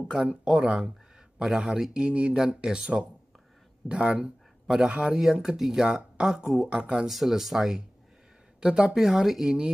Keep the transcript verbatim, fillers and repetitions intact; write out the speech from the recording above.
Orang pada hari ini dan esok, dan pada hari yang ketiga aku akan selesai. Tetapi hari ini.